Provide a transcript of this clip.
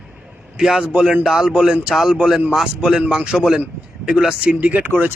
পেঁয়াজ বলেন, ডাল বলেন, চাল বলেন, মাছ বলেন, মাংস বলেন, এগুলা সিন্ডিকেট করেছে।